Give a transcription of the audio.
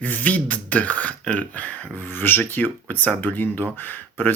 Віддих в житті отця Доліндо.